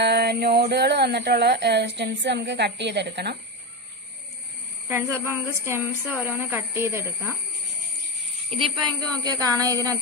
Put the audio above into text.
നോഡുകൾ വന്നിട്ടുള്ള സ്റ്റെംസ് നമുക്ക് കട്ട് ചെയ്തെടുക്കണം ഫ്രണ്ട്സ്. അപ്പോൾ നമുക്ക് സ്റ്റെംസ് ഓരോന്ന് കട്ട് ചെയ്തെടുക്കാം. ഇതിപ്പോൾ എനിക്ക് നോക്കിയാൽ കാണാം, ഇതിന്.